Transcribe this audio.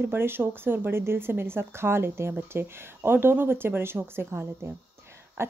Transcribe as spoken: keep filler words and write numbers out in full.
बड़े शौक़ से और बड़े दिल से मेरे साथ खा लेते हैं बच्चे, और दोनों बच्चे बड़े शौक़ से खा लेते हैं।